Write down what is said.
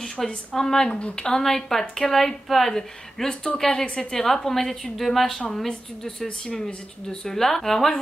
Je choisisse un MacBook, un iPad, quel iPad, le stockage, etc. pour mes études de machin, mes études de ceci, mes études de cela. Alors moi je